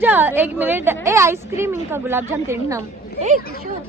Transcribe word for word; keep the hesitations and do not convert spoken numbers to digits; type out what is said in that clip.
ఏక్ minute. ఏ ice cream ఇంకా గులాబ్ జామ్ తింటున్నాం. ఏ.